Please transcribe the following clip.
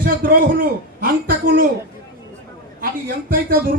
ద్రోహులు, హంతకులు అని ఎంతైతే.